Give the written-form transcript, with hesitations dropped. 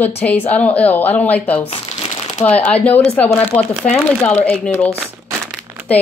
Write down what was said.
Good taste. I don't like those. But I noticed that when I bought the Family Dollar egg noodles,